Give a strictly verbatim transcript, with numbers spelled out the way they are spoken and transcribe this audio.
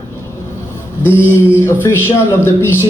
The official of the P C.